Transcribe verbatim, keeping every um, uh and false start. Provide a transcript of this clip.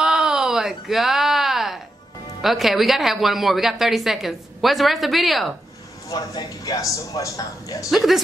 Oh my God. Okay, we gotta have one more. We got thirty seconds. Where's the rest of the video? I want to thank you guys so much. Yes. Look at this.